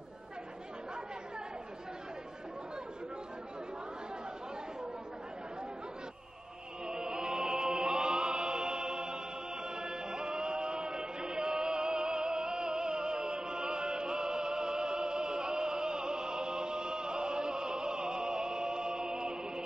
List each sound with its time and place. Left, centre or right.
6.9 s music: right